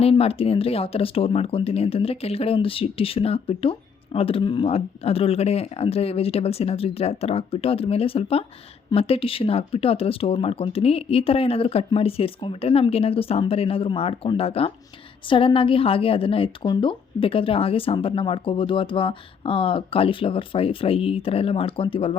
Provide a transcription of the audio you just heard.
ನಾನೇನು ಮಾಡ್ತೀನಿ ಅಂದರೆ, ಯಾವ ಥರ ಸ್ಟೋರ್ ಮಾಡ್ಕೊತೀನಿ ಅಂತಂದರೆ, ಕೆಳಗಡೆ ಒಂದು ಟಿಶ್ಯೂನ ಹಾಕ್ಬಿಟ್ಟು ಅದರೊಳಗಡೆ ಅಂದರೆ ವೆಜಿಟೇಬಲ್ಸ್ ಏನಾದರೂ ಇದ್ದರೆ ಆ ಥರ ಹಾಕ್ಬಿಟ್ಟು ಅದ್ರ ಮೇಲೆ ಸ್ವಲ್ಪ ಮತ್ತೆ ಟಿಶ್ಯೂನ ಹಾಕ್ಬಿಟ್ಟು ಆ ಥರ ಸ್ಟೋರ್ ಮಾಡ್ಕೊತೀನಿ. ಈ ಥರ ಏನಾದರೂ ಕಟ್ ಮಾಡಿ ಸೇರಿಸ್ಕೊಂಬಿಟ್ರೆ ನಮಗೇನಾದರೂ ಸಾಂಬಾರು ಏನಾದರೂ ಮಾಡಿಕೊಂಡಾಗ ಸಡನ್ನಾಗಿ ಹಾಗೆ ಅದನ್ನು ಎತ್ಕೊಂಡು ಬೇಕಾದರೆ ಹಾಗೆ ಸಾಂಬಾರನ್ನ ಮಾಡ್ಕೋಬೋದು, ಅಥವಾ ಕಾಲಿಫ್ಲವರ್ ಫ್ರೈ ಈ ಥರ ಎಲ್ಲ ಮಾಡ್ಕೊತೀವಲ್ವ.